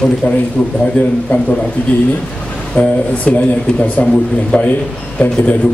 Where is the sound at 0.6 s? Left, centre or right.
Centre.